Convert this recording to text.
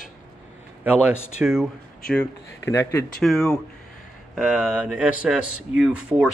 LS2 Juke connected to an SSU4